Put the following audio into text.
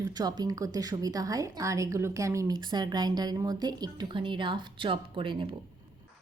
Chopping করতে সুবিধা হয়। আর এগুলোকে আমি মিক্সার গ্রাইন্ডারের মধ্যে একটুখানি রাফ চপ করে নেব।